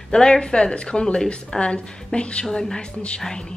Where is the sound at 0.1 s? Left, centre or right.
Centre.